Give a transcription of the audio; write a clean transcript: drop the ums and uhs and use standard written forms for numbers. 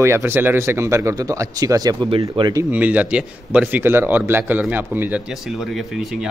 या फिर सेलेरियो से कंपेयर करते हो तो अच्छी खासी आपको बिल्ड क्वालिटी मिल जाती है। बर्फी कलर और ब्लैक कलर में आपको मिल जाती है। सिल्वर की फिनिशिंग यहाँ।